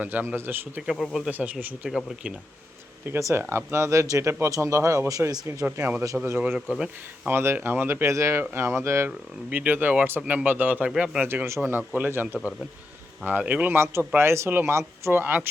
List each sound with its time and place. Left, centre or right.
0.0 s speech: right
0.8 s speech: centre
1.3 s speech: centre
1.9 s speech: centre
3.1 s speech: right
6.1 s speech: centre
7.3 s speech: right
9.0 s speech: centre
11.3 s speech: right
11.6 s speech: right
13.7 s speech: right